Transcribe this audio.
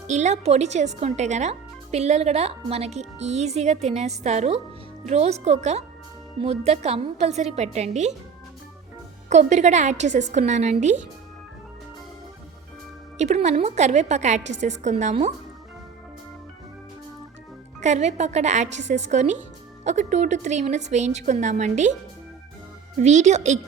ఇలా పొడి చేసుకుంటే కనుక పిల్లలు కూడా మనకి ఈజీగా తినేస్తారు. రోజుకొక ముద్ద కంపల్సరీ పెట్టండి. కొబ్బరి కూడా యాడ్ చేసేసుకున్నానండి. ఇప్పుడు మనము కరివేపాకు యాడ్ చేసేసుకుందాము. కరివేపాకు కూడా యాడ్ చేసేసుకొని ఒక 2 to 3 minutes వేయించుకుందామండి. Video.